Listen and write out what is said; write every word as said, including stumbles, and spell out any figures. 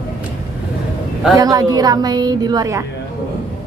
Yang lagi ramai di luar ya.